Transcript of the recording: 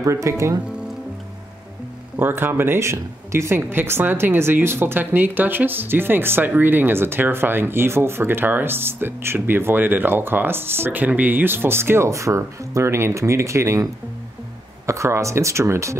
Hybrid picking? Or a combination? Do you think pickslanting is a useful technique, Duchess? Do you think sight reading is a terrifying evil for guitarists that should be avoided at all costs? Or it can be a useful skill for learning and communicating across instrument?